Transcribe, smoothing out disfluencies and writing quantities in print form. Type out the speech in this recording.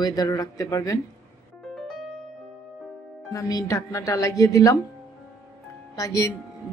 ওয়েদারও রাখতে পারবেন। আমি ঢাকনাটা লাগিয়ে দিলাম। লাগিয়ে